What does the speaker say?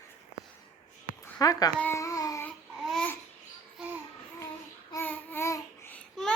हा का?